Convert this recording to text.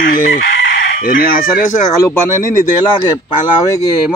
Ini asal ya, kalu panen ini dela ke palawe ke.